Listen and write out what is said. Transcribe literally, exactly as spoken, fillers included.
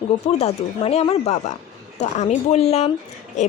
গোপুর দাদু মানে আমার বাবা। তো আমি বললাম।